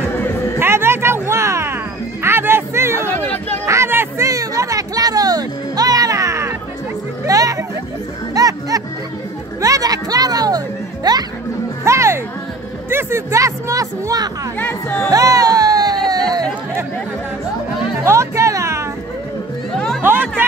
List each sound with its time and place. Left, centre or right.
0.6 s music: right
3.6 s a sound: right
4.3 s music: right
9.6 s a sound: right
11.1 s music: right
11.8 s music: right
12.9 s speech: right
14.6 s speech: left
15.0 s music: right
18.0 s music: right
20.0 s music: right